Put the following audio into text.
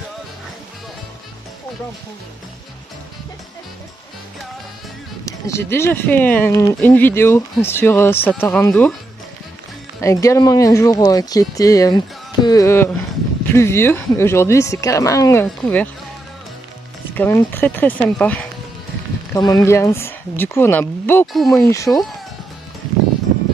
J'ai déjà fait une vidéo sur cette rando. Également un jour qui était un peu pluvieux, mais aujourd'hui c'est carrément couvert. C'est quand même très très sympa comme ambiance. Du coup on a beaucoup moins chaud.